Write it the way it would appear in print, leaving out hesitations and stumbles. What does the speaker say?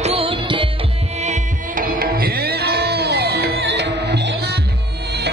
Dhewe.